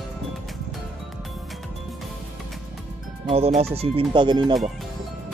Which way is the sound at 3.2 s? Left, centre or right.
Right.